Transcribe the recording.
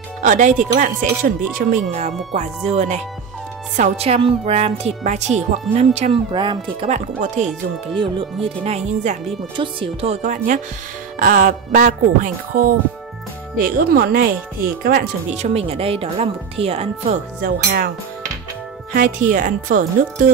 Ở đây thì các bạn sẽ chuẩn bị cho mình một quả dừa này, 600 g thịt ba chỉ hoặc 500 g thì các bạn cũng có thể dùng cái liều lượng như thế này nhưng giảm đi một chút xíu thôi các bạn nhé. 3 củ hành khô. Để ướp món này thì các bạn chuẩn bị cho mình ở đây đó là một thìa ăn phở dầu hào, 2 thìa ăn phở nước tương.